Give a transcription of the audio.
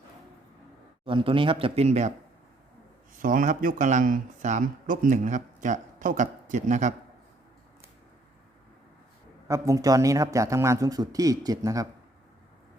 ส่วนตัวนี้ครับจะเป็นแบบ 2 นะครับ ยกกำลัง3ลบ1นะครับ จะเท่ากับ 7 นะครับ ครับวงจรนี้นะครับจะทำงานสูงสุดที่ 7 นะครับ